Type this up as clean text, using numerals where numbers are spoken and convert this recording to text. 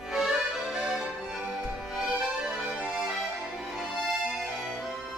(no speech)